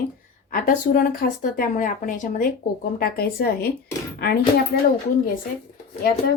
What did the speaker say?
आता सुरण खासतं, त्यामुळे आपण याच्यामध्ये कोकम टाकायचं आहे आणि हे आपल्याला उकळून घ्यायचं आहे. याचा.